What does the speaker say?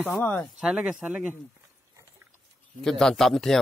Sai lage, sai lage. Ke dan tap mi thiang.